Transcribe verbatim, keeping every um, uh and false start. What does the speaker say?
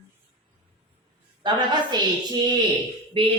ต่อไปก็สี่ she been.